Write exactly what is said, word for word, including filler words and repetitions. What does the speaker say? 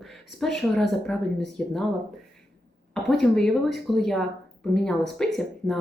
З першого разу правильно з'єднала. А потім виявилось, коли я поміняла спиці на